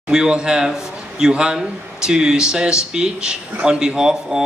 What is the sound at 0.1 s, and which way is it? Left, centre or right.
Speech, centre.